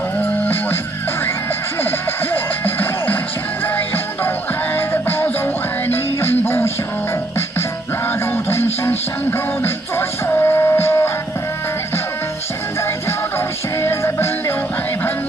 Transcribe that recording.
3, 2, 1, come on！情在涌动，爱在暴走，爱你永不休。拉住同心相扣的左手，心在跳动，血在奔流，爱盼。